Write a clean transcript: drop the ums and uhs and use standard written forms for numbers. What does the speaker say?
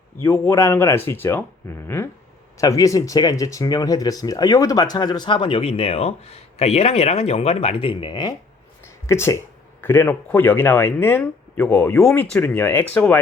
요거라는 걸 알 수 있죠. 자, 위에서 제가 이제 증명을 해드렸습니다. 아, 여기도 마찬가지로 4번 여기 있네요. 그러니까 얘랑 얘랑은 연관이 많이 돼 있네. 그치? 그래 놓고 여기 나와 있는 요거, 요 밑줄은요. x하고.